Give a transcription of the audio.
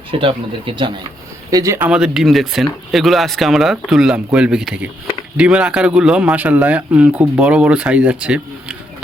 সেটা আপনাদেরকে জানাই। এই যে আমাদের ডিম দেখছেন, এগুলো আজকে আমরা তুললাম কোয়েল পাখি থেকে। ডিমের আকারগুলো মাশাআল্লাহ খুব বড় বড় সাইজ আছে।